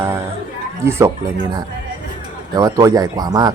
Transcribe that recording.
ยี่สกอะไรเงี้ยนะฮะ แต่ว่าตัวใหญ่กว่ามาก